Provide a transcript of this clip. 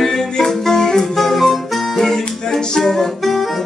Ich nieder in den Schatten.